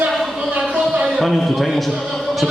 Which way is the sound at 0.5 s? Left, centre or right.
Right.